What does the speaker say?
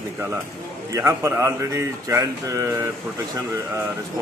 निकाला। यहाँ पर already child protection.